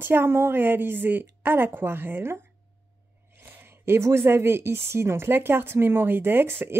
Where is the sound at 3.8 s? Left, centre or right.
Right.